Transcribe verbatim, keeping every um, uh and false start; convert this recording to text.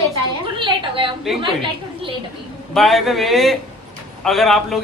थोड़ा लेट हो गए हम, हमारी लेकिन कोई नहीं। फ्लाइट थोड़ी सी लेट हो गई। By the way, अगर आप लोग।